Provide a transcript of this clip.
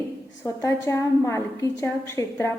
स्वतःच्या मालकीच्या क्षेत्रा.